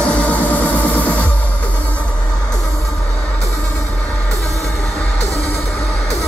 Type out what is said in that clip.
(no speech)